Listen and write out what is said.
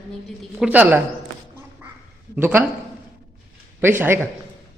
कुठं चालला? दुकानात? पैसे आहे का?